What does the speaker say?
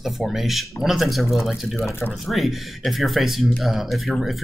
the formation. One of the things I really like to do out of cover three, if you're facing, if you're